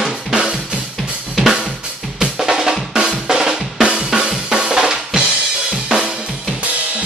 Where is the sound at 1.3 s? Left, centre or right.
Centre.